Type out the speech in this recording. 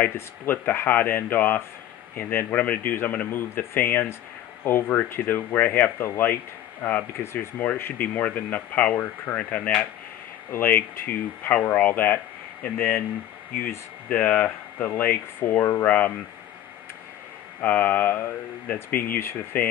To split the hot end off, and then what I'm going to do is I'm going to move the fans over to the where I have the light, because there's more, it should be more than enough power current on that leg to power all that, and then use the leg for that's being used for the fan.